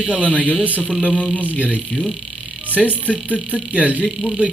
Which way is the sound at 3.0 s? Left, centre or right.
Left.